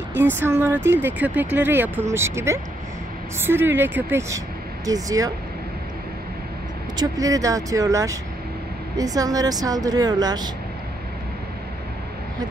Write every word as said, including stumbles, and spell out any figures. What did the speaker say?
İnsanlara değil de köpeklere yapılmış gibi sürüyle köpek geziyor. Çöpleri dağıtıyorlar. İnsanlara saldırıyorlar.